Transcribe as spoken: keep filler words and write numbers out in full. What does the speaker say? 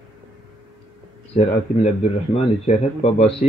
Zer'at ibn Abdurrahman-ı Cerhed babası.